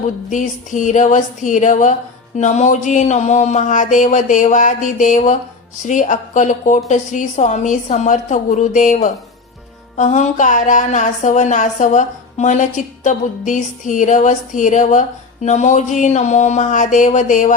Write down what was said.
बुद्धी स्थिरव स्थिरव. नमोजी नमो महादेव देवादिदेव श्री अक्कलकोट श्री स्वामी समर्थ गुरुदेव. अहंकारा नासव नासव, मन चित्त बुद्धी स्थिरव स्थिरव. नमोजी नमो महादेव देवा.